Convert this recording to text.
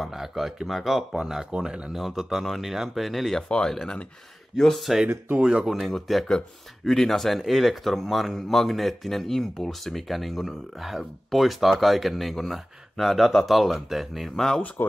Nämä kaikki. Mä kaappaan nämä koneille. Ne on tota noin niin MP4-faileina, niin jos ei nyt tuu joku niin kuin, tiedätkö, ydinaseen elektromagneettinen impulssi, mikä niin kuin poistaa kaiken niin kuin nämä datatallenteet, niin mä uskon.